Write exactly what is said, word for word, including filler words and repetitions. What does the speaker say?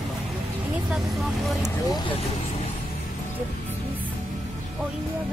Ini seratus lima puluh ribu. Jeruk ya, jeruk Swiss. Jeruk Swiss. Oh iya.